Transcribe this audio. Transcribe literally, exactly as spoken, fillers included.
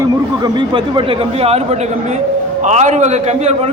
முறுக்கு கம்பி, பத்து பட்டை கம்பி, ஆறு பட்டை கம்பி, ஆறு வகை கம்பி.